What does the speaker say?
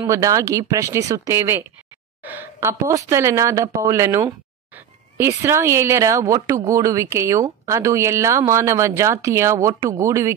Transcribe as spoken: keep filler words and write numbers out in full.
ಎಂಬುದಾಗಿ ಪ್ರಶ್ನಿಸುತ್ತೇವೆ. ಅಪೊಸ್ತಲನಾದ ಪೌಲನು ಇಸ್ರಾಯೇಲ್ಯರ ಒಟ್ಟುಗೂಡುವಿಕೆಯು ಅದು ಎಲ್ಲಾ ಮಾನವ ಜಾತಿಯ ಒಟ್ಟುಗೂಡುವಿಕೆ.